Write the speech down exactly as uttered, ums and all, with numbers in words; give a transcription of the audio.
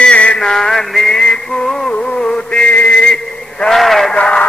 નિપુતિ સદા.